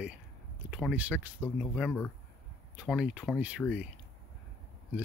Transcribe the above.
The 26th of November, 2023. And